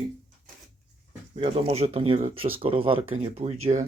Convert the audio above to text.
Wiadomo, że to nie przez korowarkę nie pójdzie.